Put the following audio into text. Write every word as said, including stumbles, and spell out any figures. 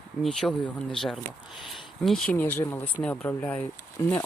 нічого його не жерло. Нічим я жимолость не обробляю, не.